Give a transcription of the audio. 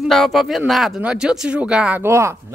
Não dava pra ver nada. Não adianta se jogar água, ó.